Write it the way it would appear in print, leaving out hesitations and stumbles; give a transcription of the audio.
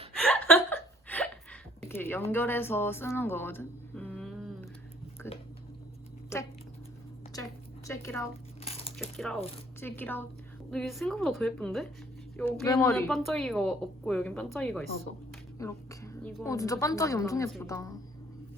이렇게 연결해서 쓰는 거거든. 그 check, check, check it out, Check it out. Check it out. 이게 생각보다 더 예쁜데? 여기는 내 머리. 반짝이가 없고 여긴 반짝이가 있어. 이렇게. 이거는 어, 진짜 반짝이 엄청 예쁘다.